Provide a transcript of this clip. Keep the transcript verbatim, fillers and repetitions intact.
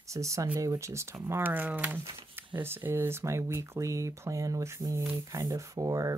This is Sunday, which is tomorrow. This is my weekly plan with me kind of for